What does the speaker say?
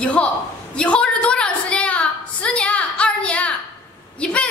以后，以后是多长时间呀？10年、20年，一辈。